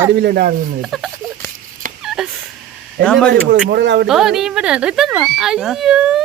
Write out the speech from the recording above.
வடிவில். என்ன மாதிரி உங்களுக்கு முடலா? ஓ, நீ மட்டும் ரித்தன்மா. ஐயோ.